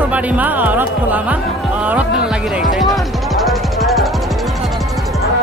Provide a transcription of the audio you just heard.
बारीमा रथ खोलामा रथ मेला लागिरहेको छ।